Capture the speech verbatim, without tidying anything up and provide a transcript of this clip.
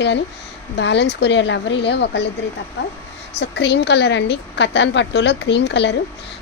కానీ బ్యాలెన్స్ కొరియర్లు ఎవరి లేవు, ఒకళ్ళిద్దరి తప్ప. So cream colour అండి, కతాన్ పట్టులో క్రీమ్ కలరు.